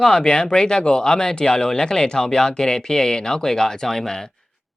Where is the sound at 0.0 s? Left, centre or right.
Left; by 4.2 s centre.